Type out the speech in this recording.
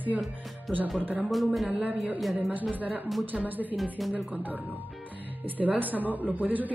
Nos aportará volumen al labio y además nos dará mucha más definición del contorno. Este bálsamo lo puedes utilizar.